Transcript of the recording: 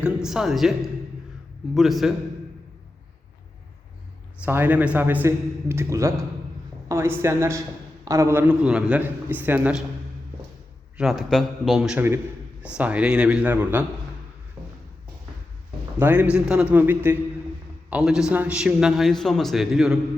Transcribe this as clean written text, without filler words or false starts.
Sadece burası sahile mesafesi bir tık uzak. Ama isteyenler arabalarını kullanabilirler. İsteyenler rahatlıkla dolmuşa binip sahile inebilirler buradan. Dairemizin tanıtımı bitti. Alıcısına şimdiden hayırlısı olmasını diliyorum.